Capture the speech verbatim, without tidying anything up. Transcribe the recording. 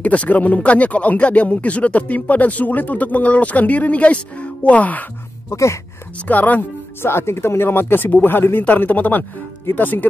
Kita segera menemukannya, kalau enggak dia mungkin sudah tertimpa dan sulit untuk mengeloloskan diri nih guys. Wah, oke, sekarang saatnya kita menyelamatkan si Boboiboy Halilintar nih teman-teman. Kita singkir.